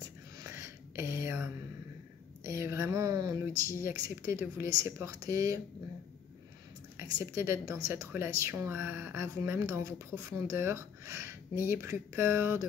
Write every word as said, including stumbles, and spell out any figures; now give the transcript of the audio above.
Et, euh, et vraiment, on nous dit acceptez de vous laisser porter, acceptez d'être dans cette relation à, à vous-même, dans vos profondeurs. N'ayez plus peur de